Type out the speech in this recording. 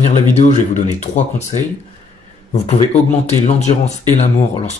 Pour finir la vidéo, je vais vous donner 3 conseils. Vous pouvez augmenter l'endurance et l'amour lorsque